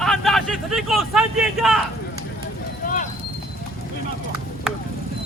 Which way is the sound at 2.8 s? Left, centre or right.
Left.